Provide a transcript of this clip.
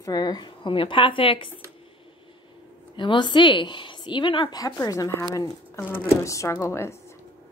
For homeopathics. And we'll see. So even our peppers I'm having a little bit of a struggle with.